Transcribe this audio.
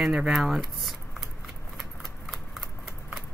And their balance.